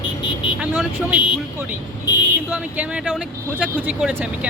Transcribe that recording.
আমি অনেক সময় ভুল করি, কিন্তু আমি ক্যামেরাটা অনেক খোঁজাখুঁজি করেছি আমি।